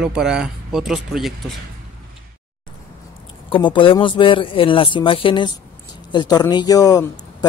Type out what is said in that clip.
Para otros proyectos. Como podemos ver en las imágenes, el tornillo.